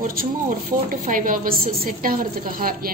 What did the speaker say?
சும்மா ஒரு 4 to 5 hours set ஆகிறதுக்காக.